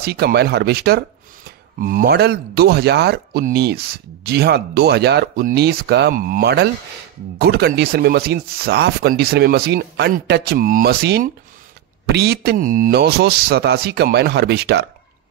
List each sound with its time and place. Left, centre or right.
0.0 s a man's voice: right